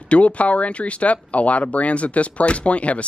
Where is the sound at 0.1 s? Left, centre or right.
Left.